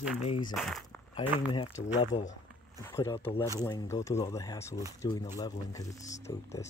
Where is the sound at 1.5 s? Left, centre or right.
Centre.